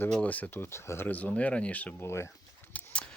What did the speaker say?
Дивилися, тут гризуни раніше були.